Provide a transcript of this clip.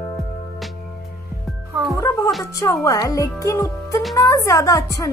हाँ, थोड़ा बहुत अच्छा हुआ है, लेकिन उतना ज्यादा अच्छा।